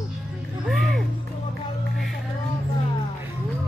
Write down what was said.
Segundo colocado da nossa prova.